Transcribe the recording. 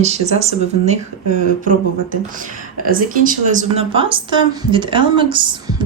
Інші засоби в них пробувати. Закінчилась зубна паста від Elmex.